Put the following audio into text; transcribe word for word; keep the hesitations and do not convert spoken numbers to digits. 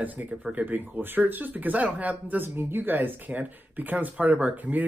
For getting cool shirts. Just because I don't have them doesn't mean you guys can't. Becomes part of our community.